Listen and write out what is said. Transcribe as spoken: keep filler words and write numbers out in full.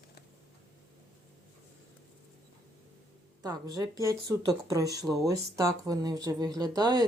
Так, вже п'ять суток пройшло. Ось так вони вже виглядають.